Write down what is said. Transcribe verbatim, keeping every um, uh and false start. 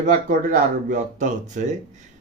বাক্যটির আরবি অর্থ হচ্ছে।